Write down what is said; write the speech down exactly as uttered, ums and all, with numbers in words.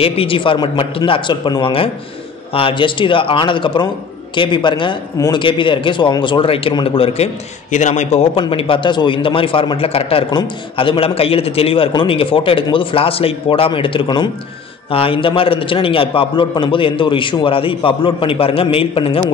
APG format மட்டும்தான் accept பண்ணுவாங்க. Just இதை ஆனதுக்கப்புறம் கேபி பாருங்கள், மூணு கேபி தான் இருக்குது. ஸோ அவங்க சொல்கிற ரெக்யர்மெண்ட்டுக்குள்ளே இருக்குது. இதை நம்ம இப்போ ஓப்பன் பண்ணி பார்த்தா ஸோ இந்த மாதிரி ஃபார்மேட்டில் கரெக்டாக இருக்கணும். அதுவும் இல்லாமல் கையெழுத்து தெளிவாக இருக்கணும். நீங்கள் ஃபோட்டோ எடுக்கும்போது ஃப்ளாஷ் லைட் போடாமல் எடுத்துருக்கணும். இந்த மாதிரி இருந்துச்சுன்னா நீங்கள் இப்போ அப்லோட் பண்ணும்போது எந்த ஒரு இஷ்யூ வராது. இப்போ அப்லோட் பண்ணி பாருங்கள், மெயில் பண்ணுங்கள்.